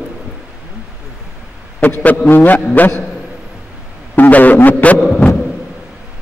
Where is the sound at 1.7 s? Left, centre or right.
Left.